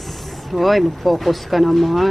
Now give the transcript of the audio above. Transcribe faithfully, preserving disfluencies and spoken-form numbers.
Hoy, mag-focus ka naman.